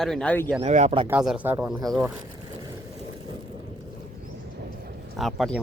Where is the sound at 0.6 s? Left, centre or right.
Right.